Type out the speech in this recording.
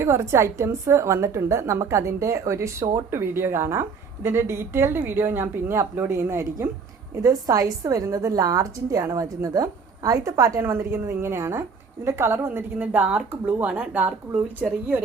കുറച്ച് ഐറ്റംസ് വന്നിട്ടുണ്ട്. നമുക്കതിന്റെ ഒരു ഷോർട്ട് വീഡിയോ കാണാം. ഇതിന്റെ ഡീറ്റെയിൽഡ് വീഡിയോ ഞാൻ പിന്നെ അപ്ലോഡ് ചെയ്യുന്നതായിരിക്കും. ഇത് സൈസ് വരുന്നത് ലാർജിന്റെയാണ് വരുന്നത്. ആദ്യത്തെ പാറ്റേൺ വന്നിരിക്കുന്നത് ഇങ്ങനെയാണ്. ഇതിന്റെ കളർ വന്നിരിക്കുന്നത് ഡാർക്ക് ബ്ലൂ ആണ്. ഡാർക്ക് ബ്ലൂവിൽ ചെറിയൊരു